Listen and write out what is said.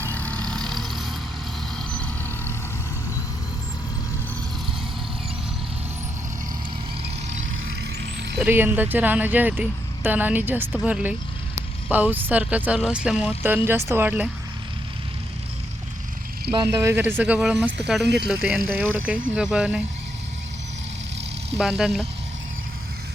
तर यंदाचे रानं जे आहे ते तणाने जास्त भरले. पाऊस सारखा चालू असल्यामुळं तण जास्त वाढलं आहे. बांधा वगैरेचं गबाळ मस्त काढून घेतलं होतं यंदा, एवढं काही गबाळ नाही बांधांना.